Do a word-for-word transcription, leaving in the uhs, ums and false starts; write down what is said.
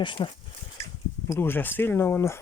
Звісно, дуже сильно воно.